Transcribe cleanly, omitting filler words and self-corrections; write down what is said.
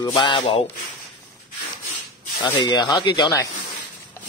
3 bộ. Đó, thì hết cái chỗ này.